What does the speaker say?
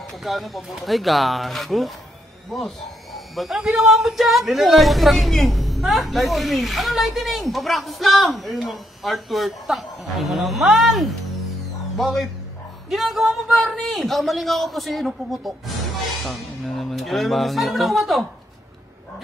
Pagkano pabukas? Ay, gago. Boss. Anong ginawa mo dyan? Nila-lightning eh. Ha? Lightning. Anong lightning? Pa-practice lang! Ayun o, artwork. Tang ano naman? Bakit? Ginagawa mo, Barney? Kamali nga ako po si pumutok. Tangina naman itong barang nito. Paano nakuha to?